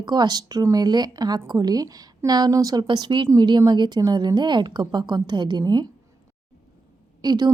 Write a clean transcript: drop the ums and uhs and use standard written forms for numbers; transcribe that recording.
ಅಷ್ಟರ ಮೇಲೆ ಹಾಕ್ಕೊಳ್ಳಿ. ನಾನು ಸ್ವಲ್ಪ ಸ್ವೀಟ್ ಮೀಡಿಯಮಾಗೆ ತಿನ್ನೋದ್ರಿಂದ 2 ಕಪ್ ಹಾಕ್ಕೊತಾ ಇದ್ದೀನಿ. ಇದು.